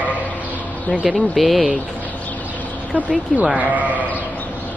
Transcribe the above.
They're getting big. Look how big you are.